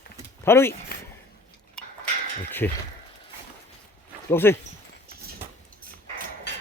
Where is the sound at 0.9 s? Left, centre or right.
Left.